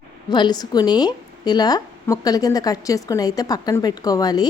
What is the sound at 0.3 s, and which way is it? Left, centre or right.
Speech, centre.